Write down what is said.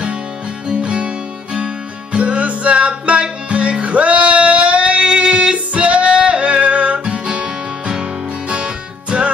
Does that make me crazy?